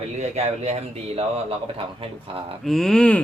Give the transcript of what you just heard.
ไปเรื่อยแก้ไปเรื่อยให้มันดีแล้วเราก็ไปทำให้ลูกค้า อืม